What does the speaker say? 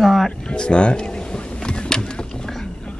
Not. It's not?